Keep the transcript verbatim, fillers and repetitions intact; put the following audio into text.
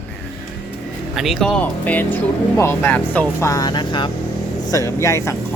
อันนี้ก็เป็นชุดหุ้มเบาะแบบโซฟานะครับ เสริมใยสังเค